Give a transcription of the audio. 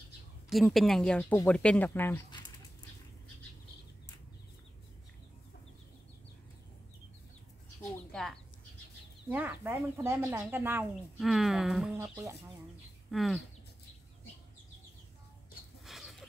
กินเป็นอย่างเดียวปลูกบ่ได้เป็นดอกนาง ปูนกะ ยากได้มันคะแนนมันหนังก็เน่า มือเขาเปื้อนเขาอย่าง